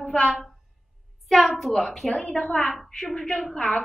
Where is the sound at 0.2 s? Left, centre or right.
Centre.